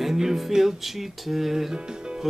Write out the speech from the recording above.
When you feel cheated,